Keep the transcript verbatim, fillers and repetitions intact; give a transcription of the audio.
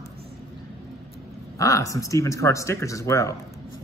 Ah, some Stevens card stickers as well.